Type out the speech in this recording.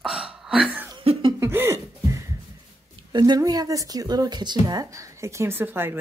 And then we have this cute little kitchenette. It came supplied with.